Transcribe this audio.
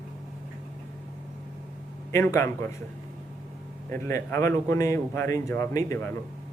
એનું કામ કરશે. એટલે આવા લોકોને ઊભા રહીને જવાબ નહીં દેવાનો.